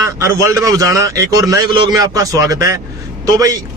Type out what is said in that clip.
और वर्ल्ड में बजाना एक और नए व्लॉग में आपका स्वागत है। तो भाई।